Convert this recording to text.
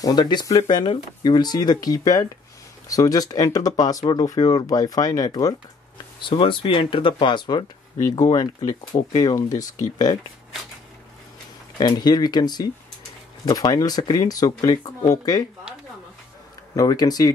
On the display panel, you will see the keypad. So just enter the password of your Wi-Fi network. So once we enter the password, we go and click OK on this keypad. And here we can see the final screen. So click OK. Now we can see